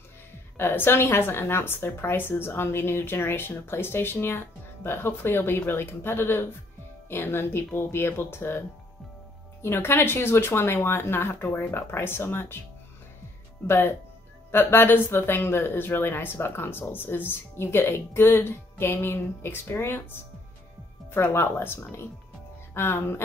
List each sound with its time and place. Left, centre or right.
0.6 s a woman's voice: left
13.7 s a woman's voice: left